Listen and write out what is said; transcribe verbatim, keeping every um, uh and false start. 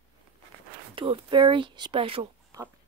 To a very special puppet.